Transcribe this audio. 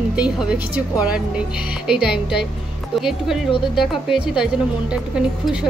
নিতেই হবে, কিছু করার নেই এই টাইমটায়। তো একটুখানি রোদের দেখা পেয়েছি, তাই জন্য মনটা একটুখানি খুশ।